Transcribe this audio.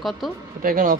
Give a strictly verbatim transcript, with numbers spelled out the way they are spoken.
কত? এটা এখন।